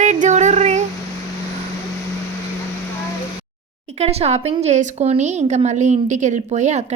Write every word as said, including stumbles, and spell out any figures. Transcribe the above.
చూడుర్రి. ఇక్కడ షాపింగ్ చేసుకొని ఇంకా మళ్ళీ ఇంటికి వెళ్ళిపోయి అక్కడ.